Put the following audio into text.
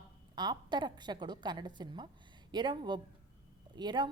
Aptharakshakadu Kannada cinema.